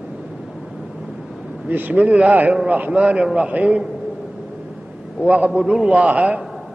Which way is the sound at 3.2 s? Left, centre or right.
Centre.